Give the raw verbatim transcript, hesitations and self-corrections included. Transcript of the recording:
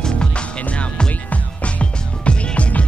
And I wait.